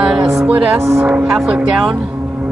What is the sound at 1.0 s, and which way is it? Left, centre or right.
Speech, right.